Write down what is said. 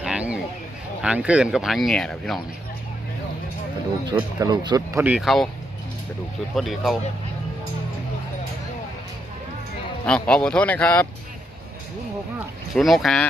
หางนี่หางขึ้นกับหางแง่แหละพี่น้องนี่ กระดูกสุดกระดูกสุดพอดีเข้า กระดูกสุดพอดีเข้า เอาขอเบอร์โทรนะครับ 065 065